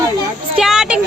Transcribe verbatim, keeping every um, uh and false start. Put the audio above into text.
Starting.